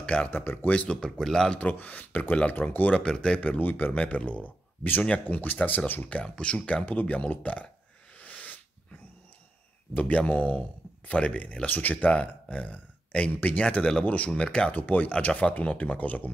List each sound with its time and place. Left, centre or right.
0.0 s speech: left
0.4 s speech: left
0.8 s speech: centre
1.6 s speech: left
3.0 s speech: centre
3.3 s speech: left
5.2 s speech: left
6.2 s speech: left
6.9 s speech: left
8.2 s sneeze: left
9.9 s speech: left
13.6 s speech: left
14.8 s speech: left